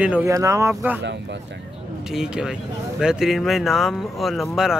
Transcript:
हो गया। नाम आपका? ठीक है भाई, बेहतरीन भाई, नाम और नंबर।